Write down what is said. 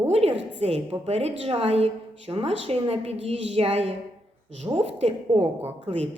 Колір цей попереджає, що машина під'їжджає. Жовте око клип.